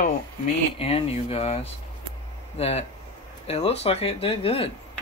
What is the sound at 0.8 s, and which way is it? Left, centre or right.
Speech, left.